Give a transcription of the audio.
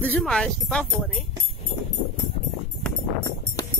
Demais, que pavor, hein?